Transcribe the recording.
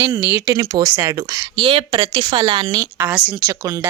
నీటిని పోశాడు. ఏ ప్రతిఫలాన్ని ఆశించకుండా.